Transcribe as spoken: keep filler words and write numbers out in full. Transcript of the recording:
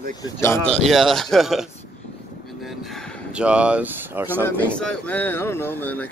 Like the Jaws. Dun, dun, yeah. Jaws, and then Jaws or something. Come at me, side, man. I don't know, man. Like.